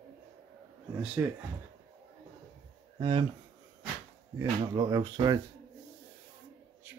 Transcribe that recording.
That's it. Yeah, not a lot else to add.